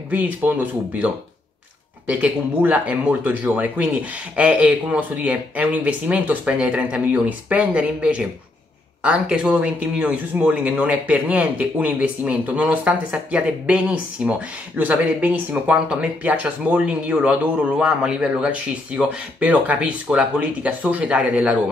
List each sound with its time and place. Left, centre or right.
0.1 s a man's voice: right